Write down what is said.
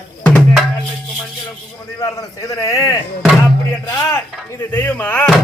கல்லுக்கும் மஞ்சளும் குங்குமம் தீபாராதனை செய்தனே. அப்படி என்றால் இது தெய்வமா?